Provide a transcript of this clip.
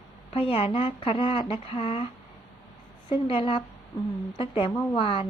พญานาคราชนะคะ ซึ่งได้รับ ตั้งแต่เมื่อวาน